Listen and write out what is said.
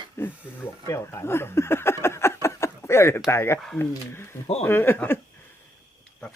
เป็นหลวกแป้วตายแล้ว เปรี้ยวจะตายกัน ฮ้อน ตัก